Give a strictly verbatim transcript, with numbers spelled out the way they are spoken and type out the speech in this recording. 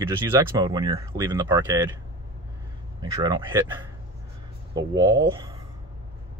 Just use X mode when you're leaving the parkade. Make sure I don't hit the wall.